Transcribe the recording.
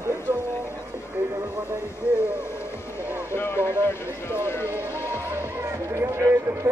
Number 192.